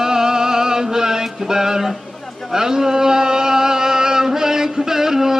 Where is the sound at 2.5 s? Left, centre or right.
Centre.